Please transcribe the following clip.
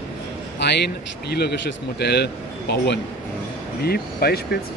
Ein spielerisches Modell bauen. Wie beispielsweise?